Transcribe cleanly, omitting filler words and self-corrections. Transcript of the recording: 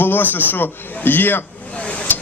Відбулося, що є.